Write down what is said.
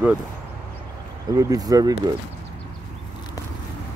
Good. It will be very good.